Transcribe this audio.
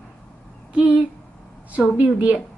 Ghi số bưu điện.